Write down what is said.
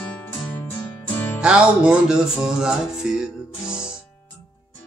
How wonderful life is.